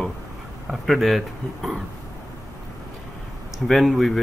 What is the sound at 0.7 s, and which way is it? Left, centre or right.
Speech, centre.